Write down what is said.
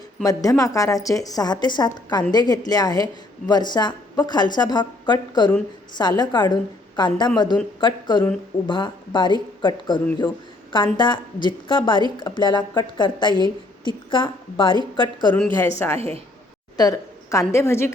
मध्यम आकाराचे 6 ते 7 कांदे घेतले आहे. वरचा व खालचा भाग कट करून सालं काढून कांदामधून कट करून उभा बारीक कट करून घेऊ. कांदा जितका बारीक आपल्याला कट करता येईल तितका बारीक कट करून घ्यायचा आहे. तर कांदे भजी.